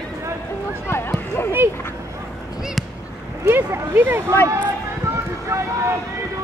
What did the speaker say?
Hey. Wie is dat? Wie is Mike?